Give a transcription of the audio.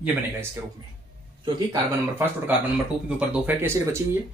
ये बनेगा इसके रूप में, क्योंकि carbon number first और carbon number 2 के ऊपर दो फैटी एसिड बची हुई है।